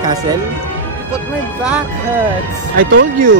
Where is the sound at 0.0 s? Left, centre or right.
Centre.